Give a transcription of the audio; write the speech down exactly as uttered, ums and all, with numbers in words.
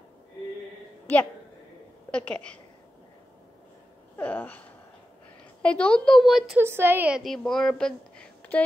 Yep. Okay. Uh, I don't know what to say anymore, but, but I.